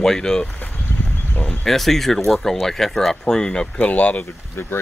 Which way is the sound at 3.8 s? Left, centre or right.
Left.